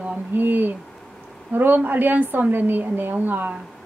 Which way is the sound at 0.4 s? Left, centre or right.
Right.